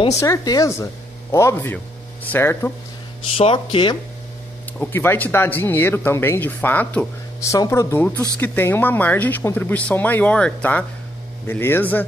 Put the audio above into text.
Com certeza, óbvio, certo? Só que o que vai te dar dinheiro também, de fato, são produtos que têm uma margem de contribuição maior, tá? Beleza?